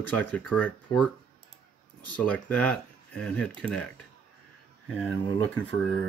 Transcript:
Looks like the correct port. Select that and hit connect. And we're looking for